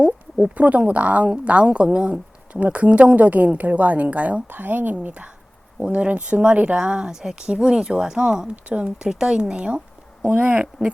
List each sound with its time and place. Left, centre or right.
0.0 s a sound: right
0.5 s a woman's voice: right
3.2 s a woman's voice: right
4.4 s a woman's voice: right
6.7 s speech: right
10.2 s a woman's voice: right
10.8 s speech: centre